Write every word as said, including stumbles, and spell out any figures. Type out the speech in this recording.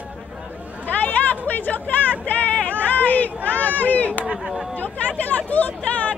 Dai Acqui, giocate! Dai, Acqui! Giocatela tutta!